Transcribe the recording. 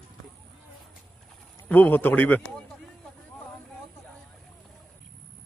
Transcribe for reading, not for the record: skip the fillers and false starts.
वो बहुत तगड़ी है।